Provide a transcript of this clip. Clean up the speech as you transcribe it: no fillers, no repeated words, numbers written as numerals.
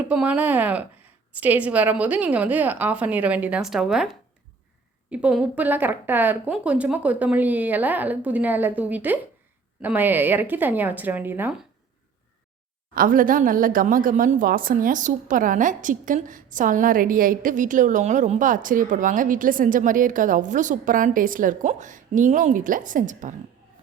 விருப்பமான ஸ்டேஜ் வரும்போது நீங்கள் வந்து ஆஃப் பண்ணிட வேண்டியதான் ஸ்டவ்வை. இப்போ உப்புலாம் கரெக்டாக இருக்கும். கொஞ்சமாக கொத்தமல்லி இலை அல்லது புதினா இலை தூவிட்டு நம்ம இறக்கி தனியாக வச்சிட வேண்டியதான். அவ்வளோதான், நல்ல கம கமன் வாசனையாக சூப்பரான சிக்கன் சால்னா ரெடி ஆகிட்டு வீட்டில் உள்ளவங்களும் ரொம்ப ஆச்சரியப்படுவாங்க. வீட்டில் செஞ்ச மாதிரியே இருக்காது, அவ்வளோ சூப்பரான டேஸ்ட்டில் இருக்கும். நீங்களும் உங்கள் வீட்டில் செஞ்சு பாருங்கள்.